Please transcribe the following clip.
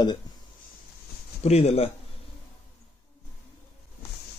புரியுதுல்ல?